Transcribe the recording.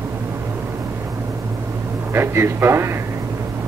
That's just fine.